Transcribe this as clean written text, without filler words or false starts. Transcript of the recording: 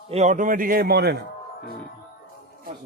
এই অটোমেটিক মরে না।